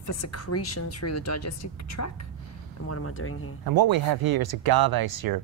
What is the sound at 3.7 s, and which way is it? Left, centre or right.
Speech, right.